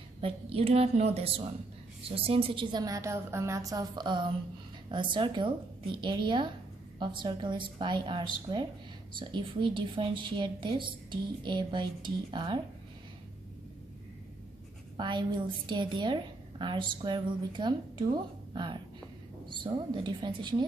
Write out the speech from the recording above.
But you do not know this one. So since it is a maths of a circle, the area of circle is pi r square. So if we differentiate this dA by dr, pi will stay there, r square will become 2r. So the differentiation